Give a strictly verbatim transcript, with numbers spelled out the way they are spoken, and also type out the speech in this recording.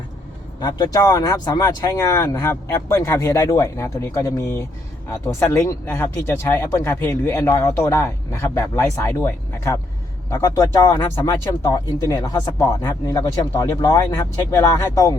นะครับตัวจอนะครับสามารถใช้งานนะครับ Apple CarPlay ได้ด้วยนะตัวนี้ก็จะมีอ่าตัว Z-Link นะครับที่จะใช้ Apple CarPlay หรือ Android Auto ได้นะครับแบบไร้สายด้วยนะครับ แล้วก็ตัวจอนะครับสามารถเชื่อมต่ออินเทอร์เน็ตและ Hotspot นะครับนี่เราก็เชื่อมต่อเรียบร้อยนะครับ เช็คเวลาให้ตรง